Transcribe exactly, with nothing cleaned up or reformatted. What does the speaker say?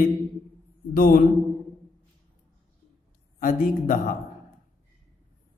दोन अधिक दहा.